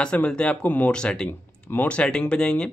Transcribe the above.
यहाँ से मिलते हैं आपको मोर सेटिंग। मोर सेटिंग पे जाएंगे।